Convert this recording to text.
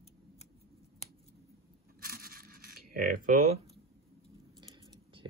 Careful.